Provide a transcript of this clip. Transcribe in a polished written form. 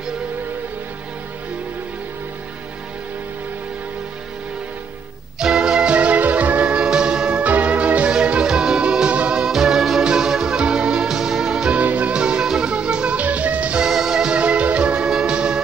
(no speech)